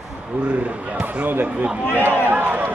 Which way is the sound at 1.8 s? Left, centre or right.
Left.